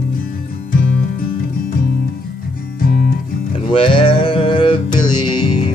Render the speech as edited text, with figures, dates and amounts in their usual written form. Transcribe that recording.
And where Billy